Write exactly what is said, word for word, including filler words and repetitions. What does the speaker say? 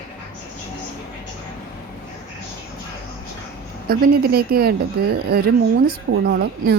പിന്നെ ഇതിലേക്ക് വേണ്ടത് ഒരു മൂന്ന് സ്പൂണോളം.